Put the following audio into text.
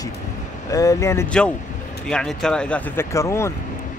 لأن الجو يعني ترى إذا تتذكرون.